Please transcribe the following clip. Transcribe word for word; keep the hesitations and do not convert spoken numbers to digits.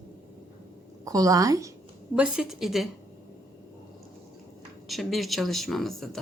Kolay, basit idi. Bir çalışmamızı da.